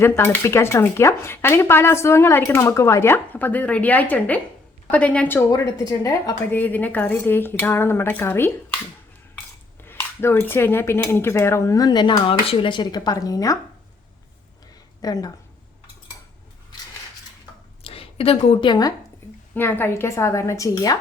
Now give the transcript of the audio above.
തണുപ്പിക്കാൻ ശ്രമിക്കുക, അല്ലെങ്കിൽ പല അസുഖങ്ങളായിരിക്കും നമുക്ക് വരിക. അപ്പോൾ അത് റെഡി ആയിട്ടുണ്ട്. അപ്പോൾ ഇത് ഞാൻ ചോറെടുത്തിട്ടുണ്ട്. അപ്പോൾ ഇത് ഇതിന്റെ കറി, ഇതാണ് നമ്മുടെ കറി. ഇത് ഒഴിച്ച് കഴിഞ്ഞാൽ പിന്നെ എനിക്ക് വേറെ ഒന്നും തന്നെ ആവശ്യമില്ല ശരിക്കും പറഞ്ഞു കഴിഞ്ഞാൽ. ഇതുണ്ടോ, ഇത് കൂട്ടി അങ്ങ് ഞാൻ കഴിക്കാൻ സാധാരണ ചെയ്യുക.